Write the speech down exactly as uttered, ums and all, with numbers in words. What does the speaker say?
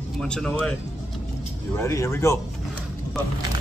Munching away. You ready? Here we go.